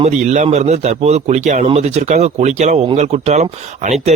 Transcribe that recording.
அனுமதி இல்லாம இருந்தது. தற்போது குளிக்க அனுமதிச்சிருக்காங்க. குளிக்கலாம். உங்கள் குற்றாலம் அனைத்து.